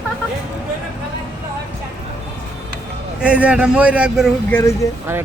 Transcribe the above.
এই যে একটা ময়ূর একবার হুক গেছে।